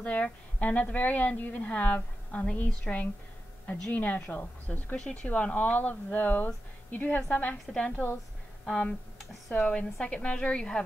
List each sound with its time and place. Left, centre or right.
0.0 s a woman's voice: left
5.1 s a woman's voice: left